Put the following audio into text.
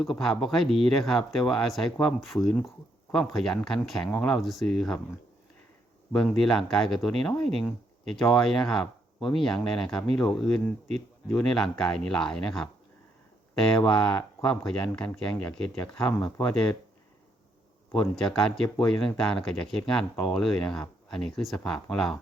สุขภาพบ่ค่อยดีเด้อครับ แต่ว่าอาศัยความฝืนความขยันขันแข็งของเลาซื่อๆ ครับ เบิ่งที่ร่างกายก็ตัวน้อยๆ หนึ่ง จ่อยๆ นะครับ บ่มีหยังเลยนะครับ มีโรคอื่นติดอยู่ในร่างกายนี่หลายนะครับ แต่ว่าความขยันขันแข็งอยากเฮ็ดอยากทำ พอจะพ้นจากการเจ็บป่วยต่างๆ แล้วก็อยากเฮ็ดงานต่อเลยนะครับ อันนี้คือสภาพของลาว